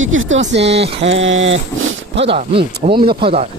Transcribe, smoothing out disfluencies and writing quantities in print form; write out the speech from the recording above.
雪降ってますね。パウダー、うん、重みのパウダー。